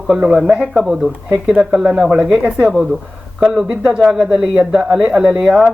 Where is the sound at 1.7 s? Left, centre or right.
Centre.